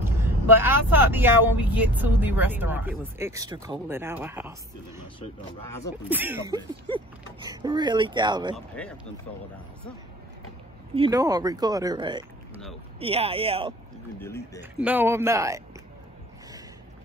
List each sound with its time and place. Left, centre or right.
0.0 s speech: centre
6.0 s speech: centre
8.8 s speech: centre
11.0 s speech: centre
14.2 s speech: centre
14.6 s speech: centre